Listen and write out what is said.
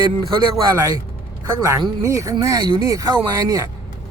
เขาเรียกว่าอะไร ข้างหลังนี่ข้างหน้าอยู่นี่เข้ามาเนี่ย